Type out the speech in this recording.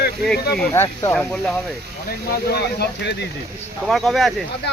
এ কি বললে হবে? অনেক মাছ ধরেছি, সব ছেড়ে দিয়েছি। তোমার কবে আছে?